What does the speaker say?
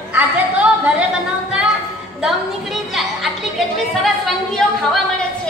આજે તો ઘરે બનાવતા દમ નીકળી જાય, આટલી કેટલી સરસ વાનગીઓ ખાવા મળે છે.